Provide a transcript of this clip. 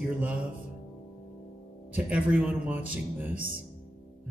Your love to everyone watching this.